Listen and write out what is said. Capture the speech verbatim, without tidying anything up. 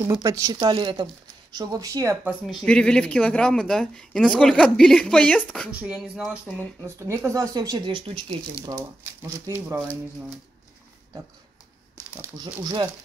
Мы подсчитали это, чтобы вообще посмешить Перевели в людей. Килограммы, да? И насколько Ой, отбили нет, поездку? Слушай, я не знала, что мы... Мне казалось, я вообще две штучки этих брала. Может, ты их брала, я не знаю. Так, так, уже, уже.